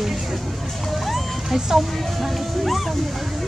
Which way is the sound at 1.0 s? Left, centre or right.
Centre.